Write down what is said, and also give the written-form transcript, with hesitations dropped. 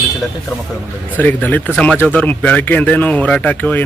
ಇಲಾಖೆ ಕ್ರಮ ಕೈಗೊಂಡಿದೆ. ಸರ್, ಈಗ ದಲಿತ ಸಮಾಜದವ್ರು ಬೆಳಗ್ಗೆಯಿಂದೇನು ಹೋರಾಟಕ್ಕೆ.